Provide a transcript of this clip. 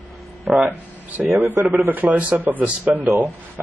Right, so here we've got a bit of a close-up of the spindle.